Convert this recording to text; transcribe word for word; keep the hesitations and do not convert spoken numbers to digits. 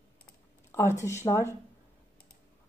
Artışlar.